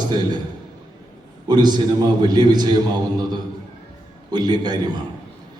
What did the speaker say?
അവസ്ഥയിൽ ഒരു സിനിമ വലിയ വിജയമാവുന്നത് വലിയ കാര്യമാണ്.